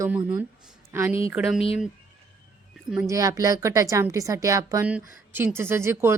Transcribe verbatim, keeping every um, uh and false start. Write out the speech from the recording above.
म्हणून. आणि इकडं मी म्हणजे आपल्या कटाच्या आमटीसाठी आपण चिंचेचं जे कोळ.